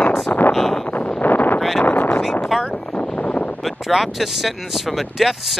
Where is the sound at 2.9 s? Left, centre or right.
Left.